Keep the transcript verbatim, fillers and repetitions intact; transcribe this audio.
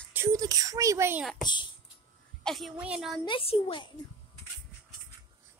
To the tree branch. If you land on this, you win.